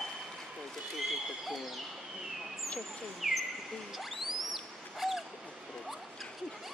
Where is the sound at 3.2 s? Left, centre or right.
Centre.